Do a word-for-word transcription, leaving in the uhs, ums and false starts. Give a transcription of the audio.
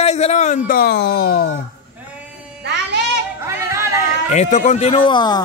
Y se levanta. Dale. Esto continúa.